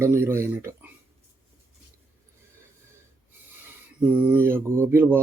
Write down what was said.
Hero అయినట్టు. ఇక గోపీలు.